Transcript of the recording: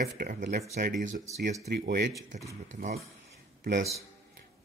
And the left side is CH3OH, that is methanol, plus